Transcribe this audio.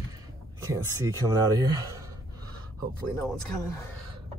Can't see coming out of here. Hopefully no one's coming.